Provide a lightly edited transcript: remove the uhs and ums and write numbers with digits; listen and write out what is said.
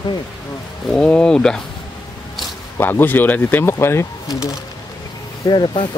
Oh, udah bagus ya, udah ditembok Pak. Udah. Ini ada patok.